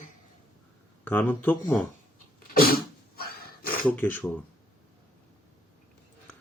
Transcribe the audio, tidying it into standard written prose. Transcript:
Karnın tok mu? Çok yaşa oğlum.